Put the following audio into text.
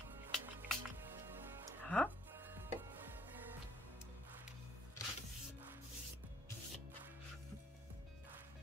Ja.